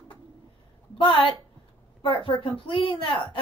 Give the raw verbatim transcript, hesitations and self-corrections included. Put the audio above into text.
But for, for completing that.